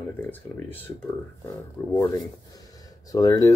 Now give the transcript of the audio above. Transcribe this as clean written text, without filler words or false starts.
I think it's going to be super rewarding. So there it is.